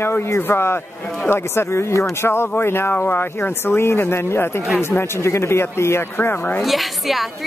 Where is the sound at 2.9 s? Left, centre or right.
Left.